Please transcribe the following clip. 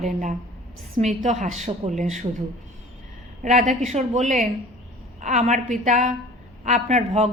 না, স্মিত হাস্য করলেন শুধু। রাধাকিশোর বললেন, আমার পিতা আপনার।